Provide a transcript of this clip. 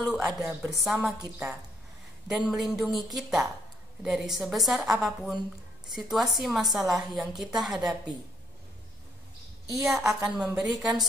Ada bersama kita dan melindungi kita dari sebesar apapun situasi masalah yang kita hadapi. Ia akan memberikan.